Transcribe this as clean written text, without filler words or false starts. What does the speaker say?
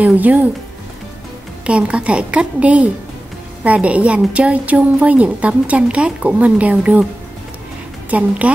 Đều dư. Các em có thể cất đi và để dành chơi chung với những tấm tranh cát của mình đều được. Tranh cát.